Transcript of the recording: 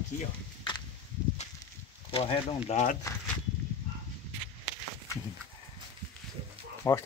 Aqui, ó. Ficou arredondado. Mostra.